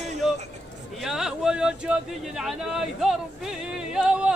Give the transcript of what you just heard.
Ya wa ya ǧadi lɛanayt a Rebbi, ya wa.